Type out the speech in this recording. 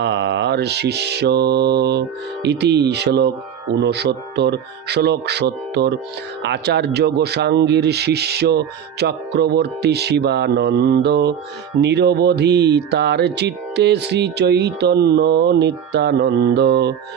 শিষ্য। ইতি শ্লোক 69। শ্লোক 70। আচার্য গোসাঙ্গীর শিষ্য চক্রবর্তী শিবানন্দ, নিরবধি তার চিত্তে শ্রী চৈতন্য নিত্যানন্দ।